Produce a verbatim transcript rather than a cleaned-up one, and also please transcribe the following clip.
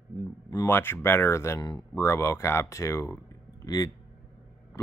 Much better than RoboCop two. It